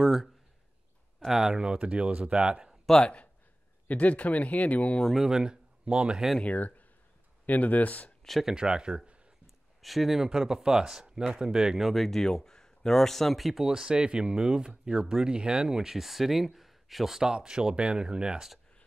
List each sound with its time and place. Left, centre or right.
0.0 s speech: centre
1.8 s speech: right
3.9 s speech: left
5.3 s speech: centre
6.4 s speech: left
8.2 s a sound: centre
8.5 s speech: right
9.8 s speech: centre
11.9 s speech: centre
13.7 s speech: centre
17.3 s speech: right